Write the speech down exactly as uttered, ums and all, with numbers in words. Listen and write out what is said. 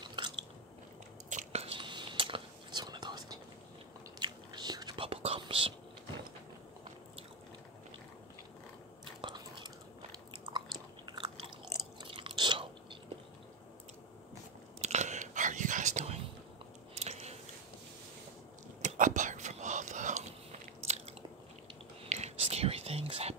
It's one of those huge bubble gums. So, how are you guys doing? Apart from all the scary things happening.